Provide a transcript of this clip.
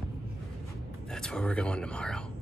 That's where we're going tomorrow.